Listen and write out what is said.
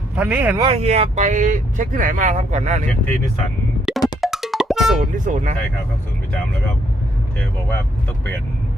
ท่านนี้เห็นว่าเฮียไปเช็คที่ไหนมาครับก่อนหน้านี้ เช็คที่นิสสัน ศูนย์ที่ศูนย์นะ ใช่ครับเข้าศูนย์ประจำแล้วก็เจอบอกว่าต้องเปลี่ยน